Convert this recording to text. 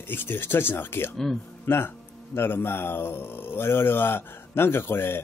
生きてる人たちなわけよ。な。だからまあ、我々は、なんかこれ、